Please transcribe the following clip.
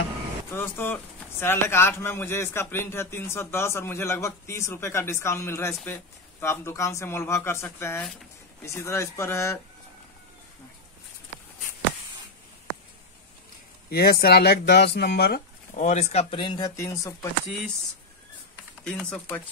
तो दोस्तों सेरालेक 8 में मुझे इसका प्रिंट है 310 और मुझे लगभग 30 रुपए का डिस्काउंट मिल रहा है इस पे। तो आप दुकान से मोल भाव कर सकते हैं। इसी तरह इस पर है, यह है सेरालेक 10 नंबर और इसका प्रिंट है 325, 325।